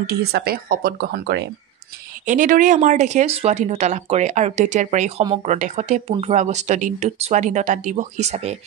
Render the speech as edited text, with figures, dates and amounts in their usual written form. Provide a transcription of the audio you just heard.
হিচাপে শপত গ্ৰহণ কৰে। এনেদৰেই আমাৰ দেশে স্বাধীনতা লাভ কৰে আৰু তেতিয়াৰ পৰাই সমগ্ৰ দেশতে 15 আগষ্ট দিনটোত স্বাধীনতা দিৱস হিচাপে।